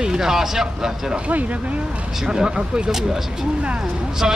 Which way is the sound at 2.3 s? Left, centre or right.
Right.